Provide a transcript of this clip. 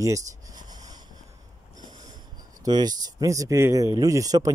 Есть. То есть, в принципе, люди все понимают.